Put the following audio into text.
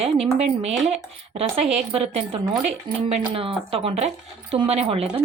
ನಿಂಬೆಹಣ್ಣು ಮೇಲೆ ರಸ ಹೇಗೆ ಬರುತ್ತೆ ಅಂತ ನೋಡಿ ನಿಂಬೆಹಣ್ಣು ತೊಗೊಂಡ್ರೆ ತುಂಬಾ ಒಳ್ಳೆಯದು.